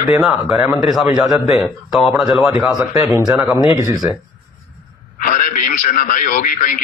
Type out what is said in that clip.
देना, गृह मंत्री साहब इजाजत दें तो हम अपना जलवा दिखा सकते हैं। भीमसेना कम नहीं है किसी से। अरे भीमसेना भाई होगी कहीं।